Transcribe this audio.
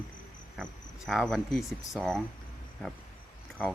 ครับเช้าวันที่ 12ครับเขา